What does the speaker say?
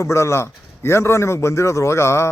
ಬಿಡಲ್ಲ. ಏನ್ರ ನಿಮಗೆ ಬಂದಿರೋದು ರೋಗ?